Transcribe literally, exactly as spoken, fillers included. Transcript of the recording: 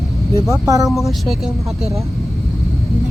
Di ba? Parang mga Shrek ang nakatira.